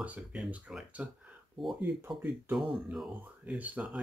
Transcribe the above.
Massive games collector. But what you probably don't know is that I